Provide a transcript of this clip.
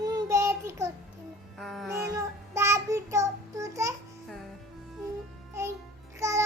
బయటికి వచ్చింది. నేను దాబి తొత్తుతే ఇక్కడ.